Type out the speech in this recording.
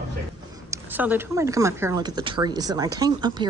So they told me to come up here and look at the trees, and I came up here.